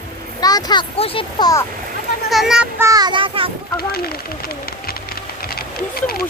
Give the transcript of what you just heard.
나 잡고 싶어. 큰 아빠, 나 잡고. 아가미를 쏘시네. 무슨.